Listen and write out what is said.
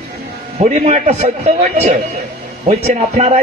বুড়িমা এটা সত্য বলছো? বলছেন আপনারা।